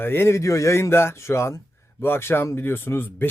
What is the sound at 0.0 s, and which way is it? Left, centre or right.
Speech, left.